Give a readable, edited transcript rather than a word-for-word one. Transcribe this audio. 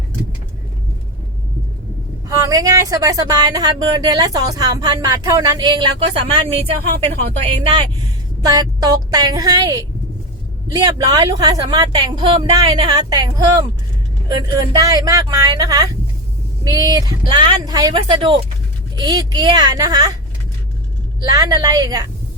ผ่อนง่ายๆ สบายๆนะคะเดือนละ2-3 พันบาทเท่านั้นเองแล้วก็สามารถมีเจ้าห้องเป็นของตัวเองได้ แต่ตกแต่งให้ เรียบร้อยลูกค้าสามารถแต่งเพิ่มได้นะคะ แต่งเพิ่ม อื่นๆได้มากมายนะคะ มีร้านไทยวัสดุ อีเกียนะคะ ร้านอะไรอีกอะ